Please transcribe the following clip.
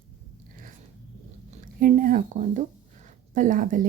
ಎಣ್ಣೆ ಹಾಕ್ಕೊಂಡು ಪಲಾವ್ ಎಲೆ.